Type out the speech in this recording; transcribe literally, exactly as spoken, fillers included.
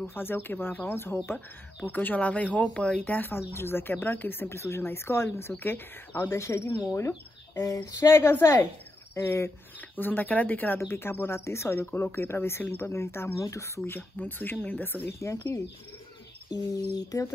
Vou fazer o quê? Vou lavar umas roupas, porque eu já lavei roupa e tem as fardas de José que é branca, ele sempre suja na escola, não sei o quê. Aí eu deixei de molho. É, chega, Zé! É, usando aquela dica lá do bicarbonato de sódio, eu coloquei pra ver se limpa mesmo. Tá muito suja, muito suja mesmo. Dessa vez tem aqui. E tem outra.